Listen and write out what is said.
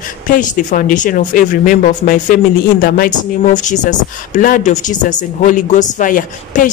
Purge the foundation of every member of my family in the mighty name of Jesus. Blood of Jesus and Holy Ghost fire. Purge.